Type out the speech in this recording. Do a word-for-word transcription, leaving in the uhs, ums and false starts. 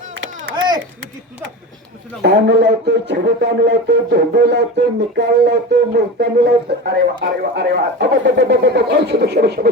तान लावतोय, छडे तान लावतोय, धोबे लावतोय, निकाल लावतोय, मुलतानी लावतोय. अरे वा, अरे वा, अरे वा. अब, अब, अब, अब, अब, अब, शब, शब, शब.